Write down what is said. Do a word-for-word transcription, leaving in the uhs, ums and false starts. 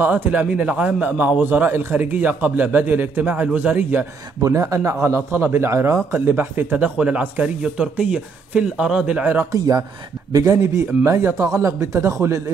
لقاءات الأمين العام مع وزراء الخارجية قبل بدء الاجتماع الوزاري بناء على طلب العراق لبحث التدخل العسكري التركي في الأراضي العراقية، بجانب ما يتعلق بالتدخل.